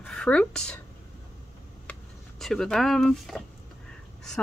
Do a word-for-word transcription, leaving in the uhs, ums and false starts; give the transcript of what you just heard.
Fruit, two of them.